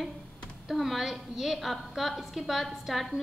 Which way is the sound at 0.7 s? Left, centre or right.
Centre.